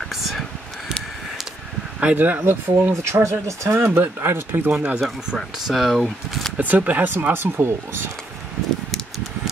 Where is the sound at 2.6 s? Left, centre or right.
Right.